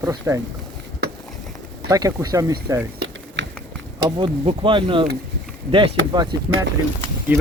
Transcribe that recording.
Простенько. Так як уся місцевість. Або буквально 10-20 метрів і